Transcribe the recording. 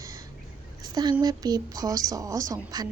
สร้างเมื่อปีพ.ศ.